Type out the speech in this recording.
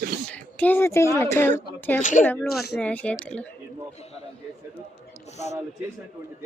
తీసి తీసిన చేపలు డబ్బులు పడుతున్నాయి చేతులు. ఎన్నో ఉపకారాలు చేశాడు. ఉపకారాలు చేసినటువంటి.